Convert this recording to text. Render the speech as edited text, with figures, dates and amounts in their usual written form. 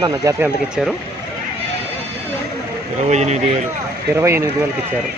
అన్న జత ఎంతకి ఇచ్చారు? 28,000. 28,000కి ఇచ్చారు.